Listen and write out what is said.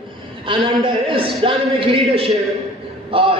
And under his dynamic leadership,